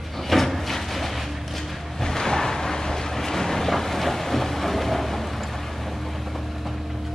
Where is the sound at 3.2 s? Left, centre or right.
Centre.